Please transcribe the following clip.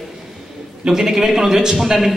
Lo que tiene que ver con los derechos fundamentales.